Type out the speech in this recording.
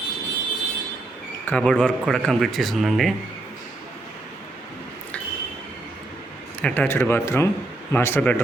Cupboard work కూడా complete చేసి ఉందండి. Attached bathroom, master bedroom.